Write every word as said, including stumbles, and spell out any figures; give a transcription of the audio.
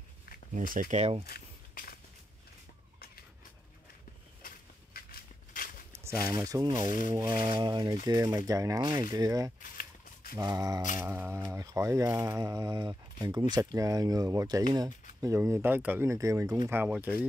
Này xài keo. Xài mà xuống nụ này kia mà trời nắng này kia là khỏi ra, mình cũng xịt ngừa bọ chỉ nữa. Ví dụ như tới cử này kia mình cũng pha bọ chỉ.